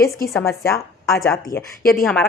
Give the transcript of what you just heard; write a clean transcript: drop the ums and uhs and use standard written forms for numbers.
की समस्या आ जाती है। यदि हमारा।